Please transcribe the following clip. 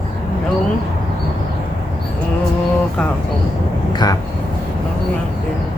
ลุง โอ้ข้าวต้ม ครับ ลุงยังกิน